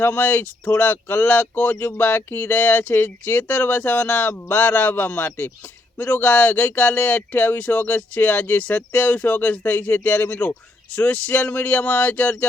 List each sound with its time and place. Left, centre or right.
0.0 s speech: left